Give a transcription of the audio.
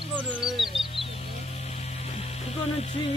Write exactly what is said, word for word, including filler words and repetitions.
거를 그거는 주인.